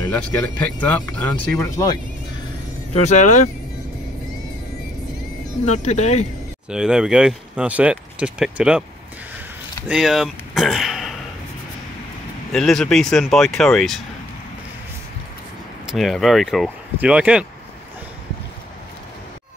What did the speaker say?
Let's get it picked up and see what it's like. Do you want to say hello? Not today. So there we go, that's it. Just picked it up. The Elizabethan by Currys. Yeah, very cool. Do you like it?